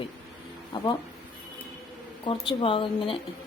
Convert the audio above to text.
അപ്പോൾ കുറച്ച് ഭാഗം ഇങ്ങനെ.